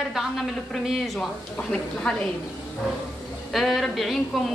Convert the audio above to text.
عندنا من le 1 جوان وحنا في الحالة هذه. ربي يعينكم.